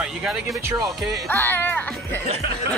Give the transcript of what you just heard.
You got to give it your all, okay?